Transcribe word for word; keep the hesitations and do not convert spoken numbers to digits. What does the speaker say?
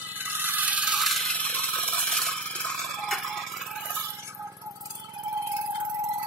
(no speech)